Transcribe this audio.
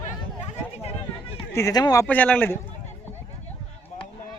ते त्याच्यामुळे वापस यायला लागले ते.